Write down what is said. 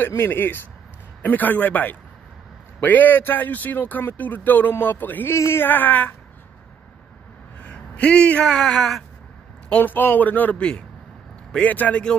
Minute, it's, let me call you right back. But every time you see them coming through the door, them motherfuckers, hee hee ha ha. Hee ha ha ha. On the phone with another bitch. But every time they get on